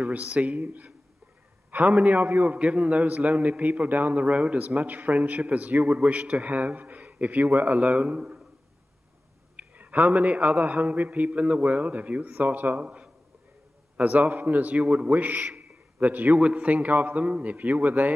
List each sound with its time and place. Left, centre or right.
0.1 s a man's voice: right
2.5 s a man's voice: centre; by 7.8 s right
7.8 s a man's voice: centre
9.6 s a sound: right
10.6 s a man's voice: right
14.8 s a man's voice: centre
16.3 s a man's voice: centre
16.6 s a man's voice: right